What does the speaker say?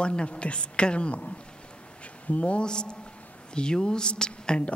One of this karma, most used and